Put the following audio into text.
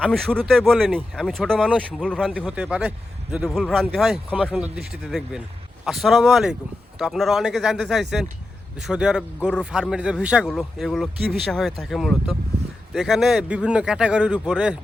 আমি শুরুতেই বলিনি, আমি ছোট মানুষ, ভুল ভ্রান্তি হতে পারে। যদি ভুল ভ্রান্তি হয় ক্ষমা সুন্দর দৃষ্টিতে দেখবেন। আসসালামু আলাইকুম। তো আপনারা অনেকে জানতে চাইছেন যে সৌদি আরব গরুর ফার্মের যে ভিসাগুলো, এগুলো কি ভিসা হয়ে থাকে মূলত। তো এখানে বিভিন্ন ক্যাটাগরির উপরে